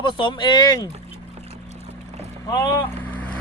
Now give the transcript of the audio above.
ผสมเอง พอ